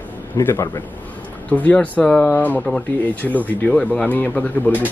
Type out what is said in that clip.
নিতে পারবেন। তো ভিউয়ার্স, মোটামুটি এই ছিল ভিডিও, এবং আমি আপনাদেরকে বলে দিচ্ছি।